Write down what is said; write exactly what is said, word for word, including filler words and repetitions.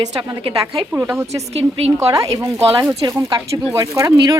ড্রেসটা আপনাদেরকে দেখাই, পুরোটা হচ্ছে স্কিন প্রিন্ট করা এবং গলায় হচ্ছে এরকম কাটচুপি ওয়ার্ক করা, মিরর।